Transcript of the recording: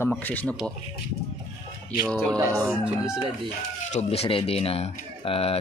Maxxis na po. Yung Tubeless ready. Tubeless ready na.